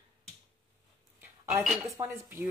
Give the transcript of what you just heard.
I think this one is beautiful.